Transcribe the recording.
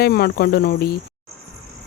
ಮಾಡಿಕೊಂಡು ನೋಡಿ.